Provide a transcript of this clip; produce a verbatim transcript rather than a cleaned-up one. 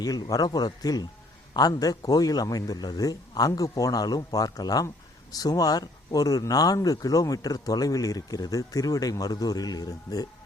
வடபுறத்தில் அந்த கோயில் அமைந்துள்ளது. அங்கு போனாலும் பார்க்கலாம். சுமார் ஒரு நான்கு கிலோமீட்டர் தொலைவில் இருக்கிறது திருவிடைமருதூரில் இருந்து.